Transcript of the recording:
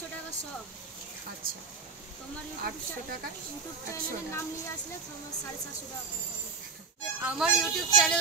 টাকা সব। আচ্ছা, তোমার 800 টাকা। ইউটিউব চ্যানেলের নাম নিয়ে আসলে তোমার 750 টাকা করে পাবে। আমার ইউটিউব চ্যানেল।